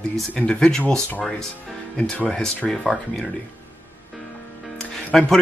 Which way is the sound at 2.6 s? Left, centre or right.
Centre.